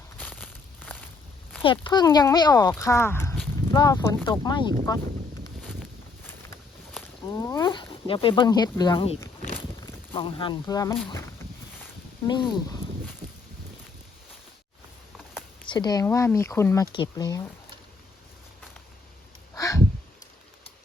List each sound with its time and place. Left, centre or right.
0.2 s crumpling: centre
1.6 s speech: centre
6.2 s a sound: centre
9.8 s speech: left
12.5 s speech: centre
15.6 s speech: centre
19.5 s a sound: centre